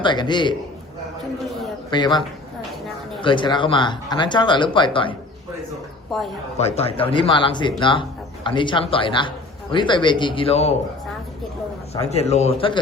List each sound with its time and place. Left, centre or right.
0.0 s speech: centre
1.9 s speech: centre
6.1 s speech: centre
6.6 s speech: left
12.0 s speech: left